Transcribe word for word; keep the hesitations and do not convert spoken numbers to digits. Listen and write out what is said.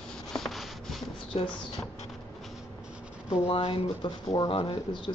It's just the line with the four on it is just.